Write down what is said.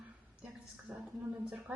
Як це сказати, ну не дзеркально.